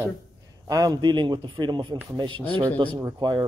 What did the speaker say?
I am dealing with the freedom of information, sir. It doesn't require